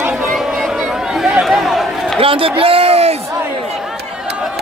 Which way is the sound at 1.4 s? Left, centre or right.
Centre.